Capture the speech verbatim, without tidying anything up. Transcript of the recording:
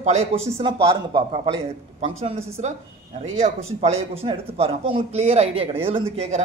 பழைய கொஷின்ஸ்லாம் பாருங்கப்பா. ப- பழைய ஃபங்க்ஷனல் அனாலிசிஸில் நிறைய கொஷின், பழைய கொஷின் எடுத்து பாருங்க. அப்போ உங்களுக்கு கிளியர் ஐடியா கிடையாது, எதுலேருந்து கேட்குறாங்க.